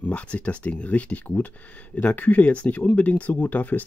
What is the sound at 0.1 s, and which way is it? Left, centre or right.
Speech, left.